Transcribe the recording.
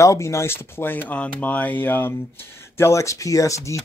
That'll be nice to play on my Dell XPS.